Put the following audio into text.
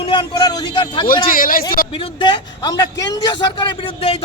Union করার অধিকার থাকবে না। বলছি LIC এর বিরুদ্ধে আমরা কেন্দ্রীয় সরকারের বিরুদ্ধে এই।